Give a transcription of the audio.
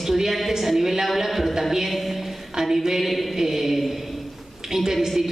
Estudiantes a nivel aula, pero también a nivel interinstitucional.